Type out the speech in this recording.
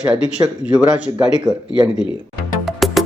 अधीक्षक युवराज गाडेकर यांनी दिली.